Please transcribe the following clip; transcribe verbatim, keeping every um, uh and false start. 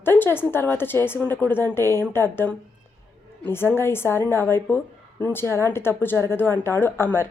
మొత్తం చేసిన తర్వాత చేసి ఉండకూడదంటే ఏమిటి అర్థం? నిజంగా ఈసారి నా వైపు నుంచి ఎలాంటి తప్పు జరగదు అంటాడు అమర్.